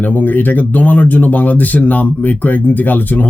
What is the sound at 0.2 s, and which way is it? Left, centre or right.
Speech, left.